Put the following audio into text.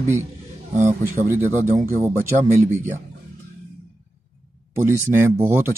भी खुशखबरी देता जाऊँ कि वो बच्चा मिल भी गया। पुलिस ने बहुत।